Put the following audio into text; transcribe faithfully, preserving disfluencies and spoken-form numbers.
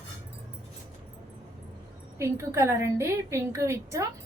Pink colour అండి, pink with.